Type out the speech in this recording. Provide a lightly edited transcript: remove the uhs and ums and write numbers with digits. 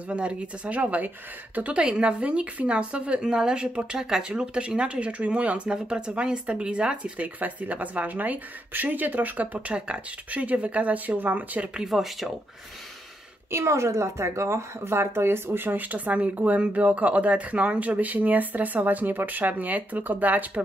W energii cesarzowej, to tutaj na wynik finansowy należy poczekać lub też inaczej rzecz ujmując, na wypracowanie stabilizacji w tej kwestii dla Was ważnej przyjdzie troszkę poczekać, przyjdzie wykazać się Wam cierpliwością. I może dlatego warto jest usiąść czasami głęboko odetchnąć, żeby się nie stresować niepotrzebnie, tylko dać